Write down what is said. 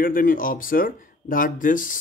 Here then you observe that this